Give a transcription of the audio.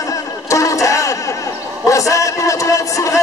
ثلث عام، وساكنة واد السي.